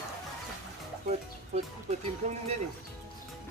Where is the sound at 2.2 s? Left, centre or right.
Right.